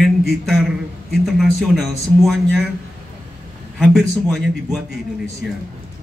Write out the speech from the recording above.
Gitar internasional semuanya, hampir semuanya dibuat di Indonesia.